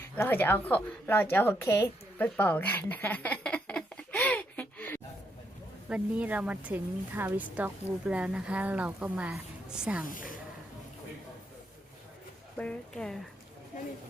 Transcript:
เราจะเอาเค้กไปเป่ากันนะ วันนี้เรามาถึง Tavistock Wood แล้วนะคะ เราก็มาสั่งเบอร์เกอร์